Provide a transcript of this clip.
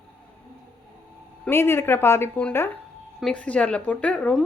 மீதி இருக்கிற பாதி பூண்டை மிக்ஸி ஜாரில் போட்டு ரொம்ப